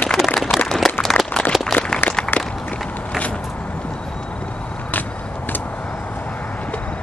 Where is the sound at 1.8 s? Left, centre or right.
Left.